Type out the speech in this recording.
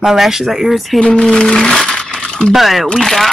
My lashes are irritating me. But we got